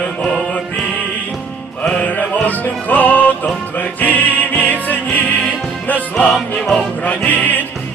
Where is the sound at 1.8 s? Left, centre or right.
Left.